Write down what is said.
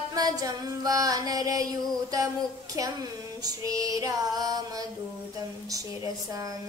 वानरयूथमुख्यं श्रीरामदूतं शिरसा।